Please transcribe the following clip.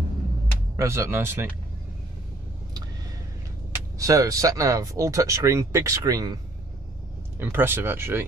Revs up nicely. So, sat-nav, all touchscreen, big screen. Impressive actually.